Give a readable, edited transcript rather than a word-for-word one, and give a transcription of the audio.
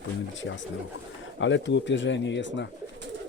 Powinno być jasne oko. Ale tu opierzenie jest na.